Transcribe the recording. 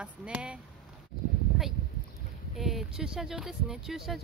ますね。はい、駐車場ですね。駐車場。